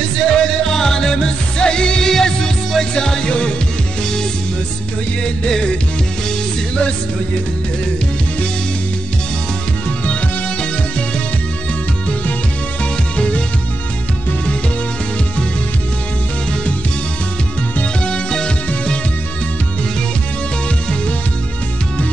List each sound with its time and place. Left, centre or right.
0.0 s music: centre
5.2 s music: centre
18.0 s music: left